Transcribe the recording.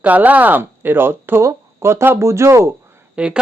কালাম এর অর্থ কথা বুঝো।